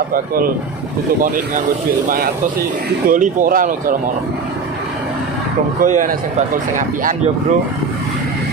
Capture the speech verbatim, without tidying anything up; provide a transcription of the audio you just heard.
Bakul ditukoni nganggo dhuwit limang atus sih didoli apa ora lho cara mono. Muga-muga ya enek sing bakul sing apian ya, Bro.